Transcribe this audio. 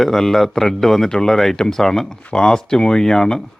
നല്ല ത്രെഡ് വന്നിട്ടുള്ള ഒരു ഐറ്റംസ് ആണ്. ഫാസ്റ്റ് മൂവിങ് ആണ്.